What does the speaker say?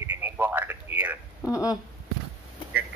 Ini buang air kecil. Jadi.